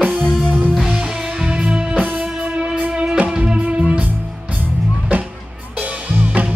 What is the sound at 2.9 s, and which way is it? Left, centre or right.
Music, right.